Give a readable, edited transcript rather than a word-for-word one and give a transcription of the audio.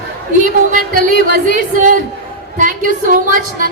ಈ ಮೂಮೆಂಟ್ ಅಲ್ಲಿ Wazir sir, thank you so much.